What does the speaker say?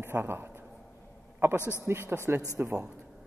Verrat. Aber es ist nicht das letzte Wort.